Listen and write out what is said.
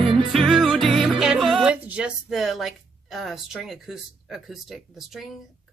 Too deep. And with just the like string acoustic, the string.